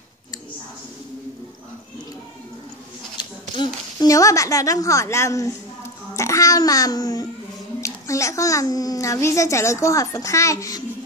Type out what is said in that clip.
Nếu mà bạn nào đang hỏi là tại sao mà mình lại không làm video trả lời câu hỏi phần 2.